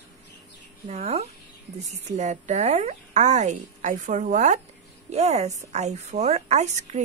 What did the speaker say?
Now this is letter I. I for what? Yes, I for ice cream.